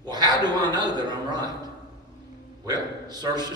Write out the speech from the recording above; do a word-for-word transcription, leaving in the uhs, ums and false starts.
Well, how do I know that I'm right? Well, search the